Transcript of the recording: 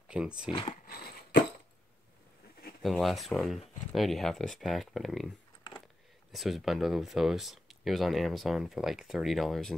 Can see. Then the last one, I already have this pack, but I mean, this was bundled with those. It was on Amazon for like $30 and